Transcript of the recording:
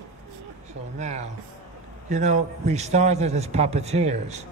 So now, you know, we started as puppeteers.